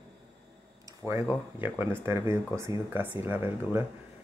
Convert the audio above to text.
Fuego, ya cuando esté hervido y cocido casi la verdura.